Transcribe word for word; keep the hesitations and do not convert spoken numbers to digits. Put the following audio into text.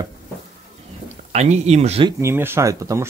Они им жить не мешают, потому